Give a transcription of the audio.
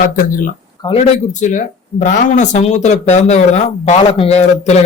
பார்த்து தெரிஞ்சுக்கலாம். கல்லிடைக்குறிச்சியில பிராமண சமூகத்துல பிறந்தவர் தான் பாலகங்காதர திலகர்.